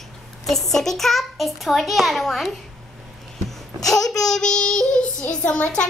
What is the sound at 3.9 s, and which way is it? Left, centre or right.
Child singing, centre.